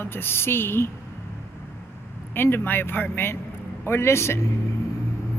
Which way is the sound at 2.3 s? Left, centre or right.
Left.